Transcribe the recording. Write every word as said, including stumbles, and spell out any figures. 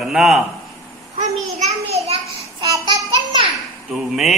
करना। हमेशा मेरा सहायता करना। तुम्हें।